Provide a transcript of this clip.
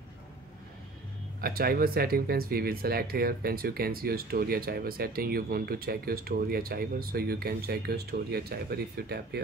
Archiver setting friends, we will select here. Friends, you can see your story archiver setting. You want to check your story archiver, so you can check your story archiver if you tap here.